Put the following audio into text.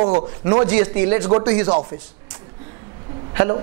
No GST, let's go to his office. Hello?